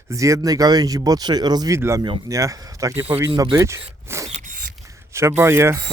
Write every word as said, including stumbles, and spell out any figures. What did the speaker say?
Z jednej gałęzi bocznej rozwidlam ją, nie? Tak nie powinno być. Trzeba je.